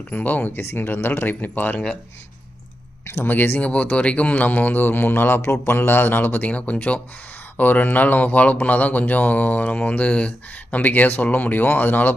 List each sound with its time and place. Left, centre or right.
0.1 s speech: left
3.2 s speech: left
3.6 s speech: left
5.4 s speech: left
6.5 s speech: left